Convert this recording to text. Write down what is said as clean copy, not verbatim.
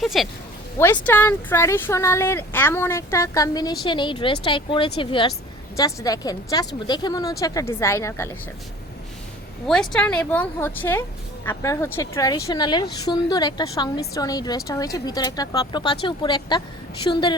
দেখেছেন ওয়েস্টার্ন ট্র্যাডিশনালের এমন একটা কম্বিনেশন এই ড্রেসটাই করেছে ভিউয়ার্স। জাস্ট দেখেন, জাস্ট দেখে মনে হচ্ছে একটা designer collection. Western এবং হচ্ছে আপনার হচ্ছে ট্র্যাডিশনালের সুন্দর একটা সংমিশ্রণ এই ড্রেসটা হয়েছে। ভিতরে একটা ক্রপ টপ আছে, উপরে একটা সুন্দর।